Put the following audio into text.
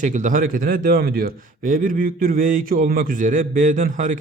Şekilde hareketine devam ediyor. V1 büyüktür V2 olmak üzere B'den hareket.